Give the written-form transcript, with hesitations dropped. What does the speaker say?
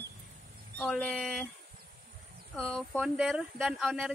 Oleh founder dan owner.